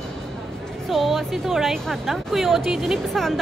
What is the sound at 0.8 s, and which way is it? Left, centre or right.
Speech, centre.